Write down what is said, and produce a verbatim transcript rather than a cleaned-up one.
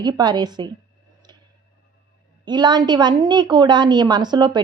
పారేసి. ఇలాంటివన్నీ కూడా నీ మనసులో.